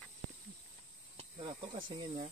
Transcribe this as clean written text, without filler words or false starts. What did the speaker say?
Dara to ka singenya.